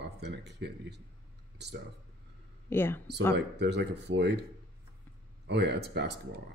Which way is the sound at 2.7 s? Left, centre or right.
Centre.